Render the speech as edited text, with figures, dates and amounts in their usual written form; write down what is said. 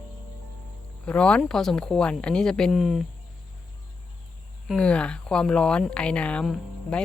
ร้อนพอสมควร อันนี้จะเป็น เหงื่อความร้อนไอน้ำ